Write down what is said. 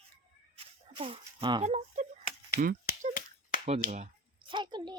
ହଁ। ଚାଲ, ଚାଲ। কোথায় যাবা? সাইকেল।